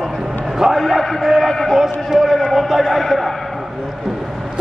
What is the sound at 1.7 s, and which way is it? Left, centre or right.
Speech, centre.